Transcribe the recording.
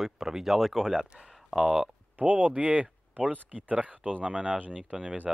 Prvý ďalekohľad. Pôvod je poľský trh, to znamená, že nikto nevie.